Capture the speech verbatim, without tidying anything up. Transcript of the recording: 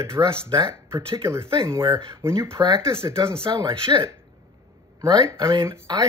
Address that particular thing where when you practice, it doesn't sound like shit, right? I mean, I